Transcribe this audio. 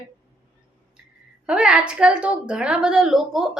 હવે આજકાલ તો ઘણા બધા લોકો.